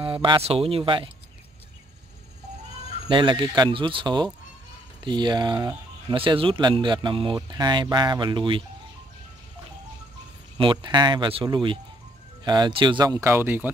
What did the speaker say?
Ba số như vậy. Đây là cái cần rút số thì nó sẽ rút lần lượt là 1, 2, 3 và lùi. 1, 2 và số lùi. Chiều rộng cầu thì có.